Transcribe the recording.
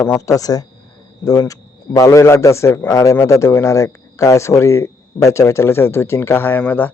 মাপতাছে, ধরুন ভালোই লাগতাছে। আর এমেদা দেবেন আরেক কায় সরি বাচ্চা বাচ্চা লইছে 2-3 কাহা এমেদা।